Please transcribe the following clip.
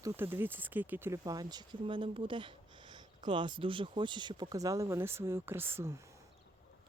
Тут дивіться, скільки тюльпанчиків в мене буде. Клас, дуже хочу, щоб показали вони свою красу.